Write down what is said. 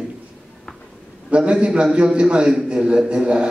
Bernetti planteó el tema de la